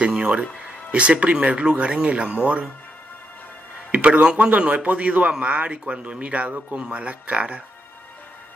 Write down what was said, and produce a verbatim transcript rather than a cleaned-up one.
Señor, ese primer lugar en el amor. Y perdón cuando no he podido amar y cuando he mirado con mala cara.